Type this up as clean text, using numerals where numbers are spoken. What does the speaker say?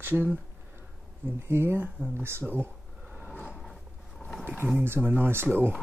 In here, and this little beginnings of a nice little